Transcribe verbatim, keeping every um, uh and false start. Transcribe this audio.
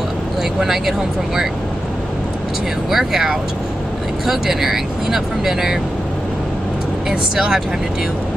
Like when I get home from work, to work out and then cook dinner and clean up from dinner and still have time to do